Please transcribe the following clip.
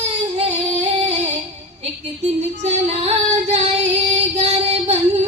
है, एक दिन चला जाएगा रे।